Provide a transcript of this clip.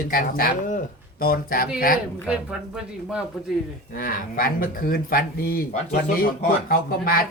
กันสามตอนสามครั้ง มันเคยฝันพอดีมาพอดีเลย ฝันเมื่อคืนฝันดี ฝันสดๆ วันนี้ ร้อนๆ พวกเขาก็มา